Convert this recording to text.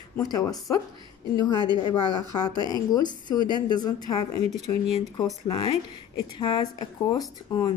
متوسط. إنه هذه العبارة خاطئة. نقول Sudan doesn't have a Mediterranean coastline. It has a coast on.